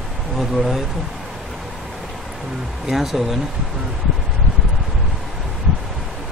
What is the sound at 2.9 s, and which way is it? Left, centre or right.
Speech, centre.